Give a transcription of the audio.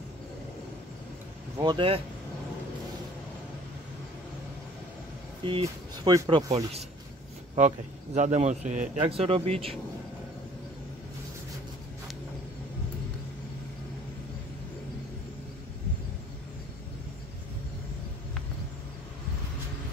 Wodę i swój propolis. Ok, zademonstruję, jak zrobić.